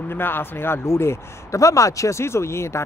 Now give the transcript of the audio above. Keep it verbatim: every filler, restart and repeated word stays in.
များများအာဆင်နယ်ကလိုတယ်။တစ်ဖက်မှာ Chelsea ဆိုရင်ဒါ